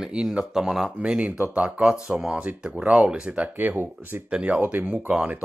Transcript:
Innottamana menin katsomaan sitten, kun Rauli sitä kehu sitten ja otin mukaani.